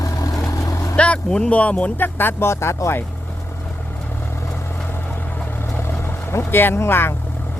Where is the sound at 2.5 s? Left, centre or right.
Left.